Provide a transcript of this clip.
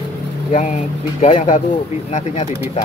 Yang tiga, yang satu nasinya dipisah.